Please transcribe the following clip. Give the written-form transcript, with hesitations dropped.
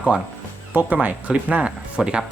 ก่อน พบกันใหม่คลิปหน้า สวัสดีครับ